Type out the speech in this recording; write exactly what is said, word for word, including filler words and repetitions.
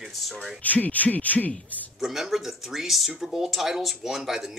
Good story. Cheese, cheese, cheese. Remember the three Super Bowl titles won by the